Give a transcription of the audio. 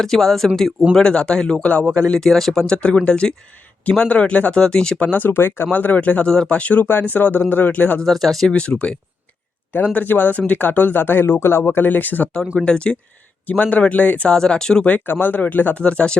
ची बाजार समिती उमरेड जात आहे. लोकल आवक आलेली 1375 क्विंटलची. किमान दर भेटले 7350 रुपये, कमाल दर भेटले 7500 रुपये आणि सर्वात दर भेटले 7420 रुपये. त्यानंतरची बाजार समिती काटोल जात आहे. लोकल आवक आलेली 157 क्विंटलची. किमान दर भेटले 6800 रुपये, कमाल दर भेटले 7400.